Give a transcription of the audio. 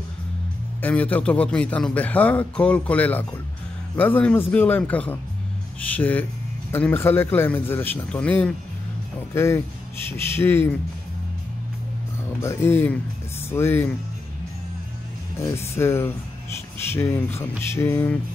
הן יותר טובות מאיתנו בהכל, כולל הכל. ואז אני מסביר להם ככה, שאני מחלק להם את זה לשנתונים, אוקיי? 60, 40, 20, 10, 30, 50.